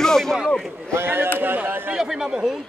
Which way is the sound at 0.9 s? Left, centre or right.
Right.